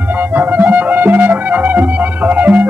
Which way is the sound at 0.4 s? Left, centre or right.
Right.